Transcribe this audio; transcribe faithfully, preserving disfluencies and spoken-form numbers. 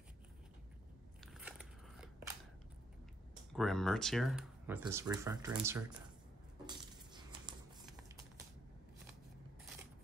Graham Mertz here with this refractor insert.